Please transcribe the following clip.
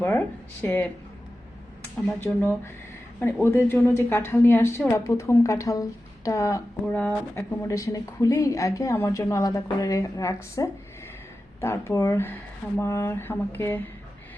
সে আমার জন্য, মানে ওদের জন্য যে কাঁঠাল নিয়ে আসছে, ওরা প্রথম কাঁঠালটা ওরা অ্যাকোমোডেশনে খুলেই আগে আমার জন্য আলাদা করে রাখছে। তারপর আমাকে।